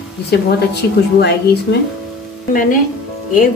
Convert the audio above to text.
जिससे बहुत अच्छी खुशबू आएगी इसमें। मैंने एक